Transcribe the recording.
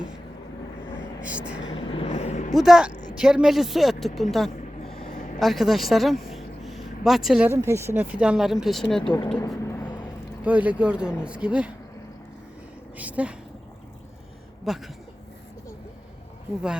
İşte. Bu da kermeli su ettik bundan. Arkadaşlarım, bahçelerin peşine, fidanların peşine döktük. Böyle gördüğünüz gibi. İşte bakın. Bu.